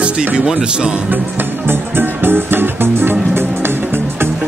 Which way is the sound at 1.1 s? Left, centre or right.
Right.